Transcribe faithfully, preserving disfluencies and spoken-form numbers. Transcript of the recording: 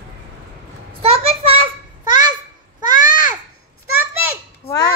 Stop it fast, fast, fast. Stop it. Why?